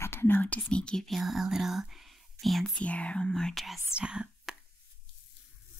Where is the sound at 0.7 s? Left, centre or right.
Centre.